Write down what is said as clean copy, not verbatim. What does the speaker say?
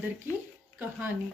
की कहानी।